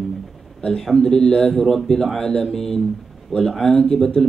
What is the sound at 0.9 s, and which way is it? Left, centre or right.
Speech, centre.